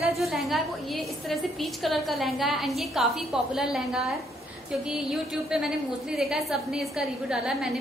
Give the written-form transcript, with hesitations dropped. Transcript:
जो लहंगा है वो ये इस तरह से पीच कलर का लहंगा है एंड ये काफ़ी पॉपुलर लहंगा है क्योंकि यूट्यूब पे मैंने मोस्टली देखा है, सबने इसका रिव्यू डाला है, मैंने।